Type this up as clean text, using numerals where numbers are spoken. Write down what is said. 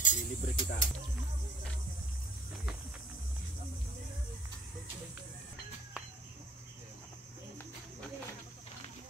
Lilibre kita.